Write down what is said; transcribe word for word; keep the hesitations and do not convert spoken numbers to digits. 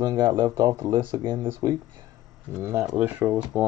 Got left off the list again this week. Not really sure what's going